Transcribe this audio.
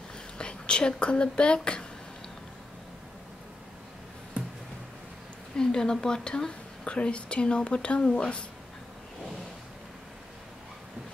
Okay, check the back and on the bottom, Christian Louboutin was.